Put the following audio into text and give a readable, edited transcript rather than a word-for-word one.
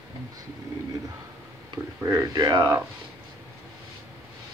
Let's see, did a pretty fair job.